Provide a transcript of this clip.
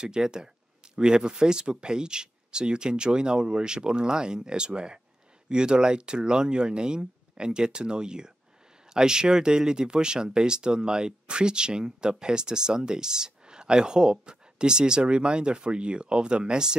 Together. We have a Facebook page, so you can join our worship online as well. We would like to learn your name and get to know you. I share daily devotion based on my preaching the past Sundays. I hope this is a reminder for you of the message.